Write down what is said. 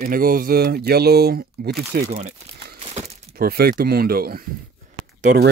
And there goes the yellow with the tick on it. Perfectamundo. Throw the